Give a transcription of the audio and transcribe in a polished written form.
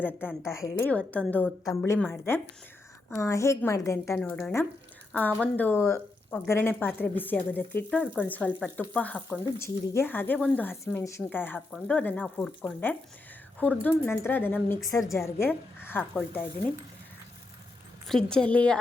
ಇರುತ್ತೆ ಅಂತ ಹೇಳಿ ಇವತ್ತೊಂದು ತಂಬುಳಿ ಮಾಡಿದೆ. ಹೇಗೆ ಮಾಡಿದೆ ಅಂತ ನೋಡೋಣ. ಒಂದು ಒಗ್ಗರಣೆ ಪಾತ್ರೆ ಬಿಸಿ ಆಗೋದಕ್ಕಿಟ್ಟು ಅದಕ್ಕೊಂದು ಸ್ವಲ್ಪ ತುಪ್ಪ ಹಾಕ್ಕೊಂಡು ಜೀರಿಗೆ ಹಾಗೆ ಒಂದು ಹಸಿಮೆಣಸಿನ್ಕಾಯಿ ಹಾಕ್ಕೊಂಡು ಅದನ್ನು ಹುರ್ಕೊಂಡೆ. ಹುರಿದು ನಂತರ ಅದನ್ನು ಮಿಕ್ಸರ್ ಜಾರ್ಗೆ ಹಾಕ್ಕೊಳ್ತಾ ಇದ್ದೀನಿ. ಫ್ರಿಜ್ಜಲ್ಲಿ.